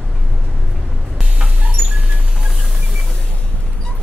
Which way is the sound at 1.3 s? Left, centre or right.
Right.